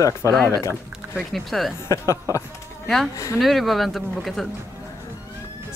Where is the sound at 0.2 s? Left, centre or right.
Left.